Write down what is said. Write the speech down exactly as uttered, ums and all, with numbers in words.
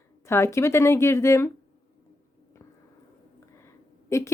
Takip edene girdim. İki.